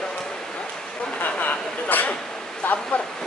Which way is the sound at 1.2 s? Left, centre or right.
Left.